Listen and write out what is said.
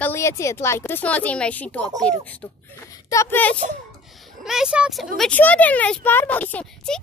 Lieciet laiku, tas nozīmē šito pirkstu. Tāpēc mēs sāksim, bet šodien mēs pārbaudīsim, cik